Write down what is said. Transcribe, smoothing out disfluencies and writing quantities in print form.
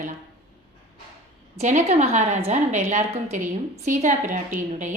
ஜனக மகாராஜா நம்ம எல்லாருக்கும் தெரியும், சீதா பிராட்டியினுடைய